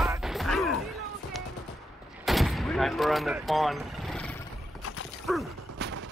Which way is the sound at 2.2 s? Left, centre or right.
Centre.